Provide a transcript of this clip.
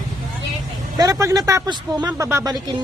Pero pag natapos po, ma'am, bababalikin.